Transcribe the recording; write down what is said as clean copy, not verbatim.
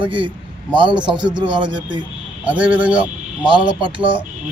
మాలలు సంసిద్ధులు కావాలని చెప్పి, అదేవిధంగా మాలల పట్ల.